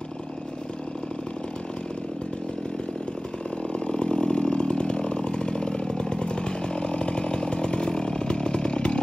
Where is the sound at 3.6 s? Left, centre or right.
Left.